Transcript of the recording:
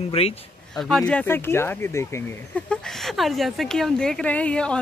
Bridge. और जैसा कि जाके देखेंगे। और जैसा कि हम देख रहे हैं ये।